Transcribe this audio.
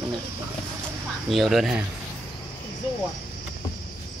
Nhiều đơn hàng.